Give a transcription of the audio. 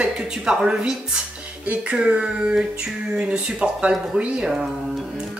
Fait que tu parles vite et que tu ne supportes pas le bruit.